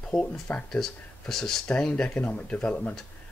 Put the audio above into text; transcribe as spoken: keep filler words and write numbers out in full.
Important factors for sustained economic development.